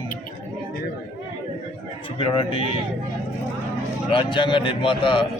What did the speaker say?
చూపినటువంటి రాజ్యాంగ నిర్మాత.